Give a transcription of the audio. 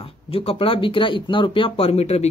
जो कपड़ा बिक रहा है इतना रुपया पर मीटर बिक।